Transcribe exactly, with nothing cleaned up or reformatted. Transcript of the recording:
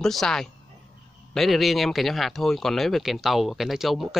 Rất sai. Đấy là riêng em kèn gieo hạt thôi, còn nói về kèn tàu và kèn lai châu, mỗi cây.